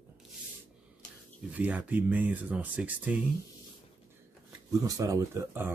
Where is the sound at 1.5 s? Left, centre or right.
Centre.